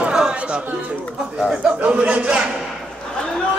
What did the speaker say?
It was an exact.